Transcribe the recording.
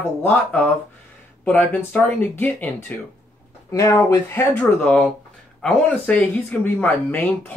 A lot of, but I've been starting to get into. Now with Hedorah though, I want to say he's going to be my main